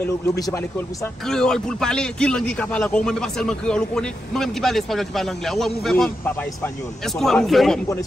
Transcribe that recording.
Li oblije pale kreyòl pou sa? Kreyòl pou l pale? Ki lang li ka pale ankò? Ou menm e pa sèlman kreyòl ou konnen. Mwen menm ki pale espanyòl, ki pale anglè a, ou wè m ouvè kò m? Wi, papa espanyòl. Èske ou wè m ouvè kò m? M konnen.